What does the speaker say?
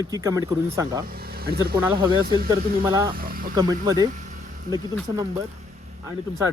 नक्की कमेंट करून सांगा. आणि जर कोणाला हवे असेल तर तुम्ही मला कमेंटमध्ये नक्की तुमचा नंबर आणि तुमचा.